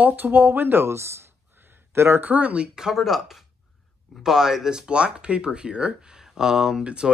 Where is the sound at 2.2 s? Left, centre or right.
Right.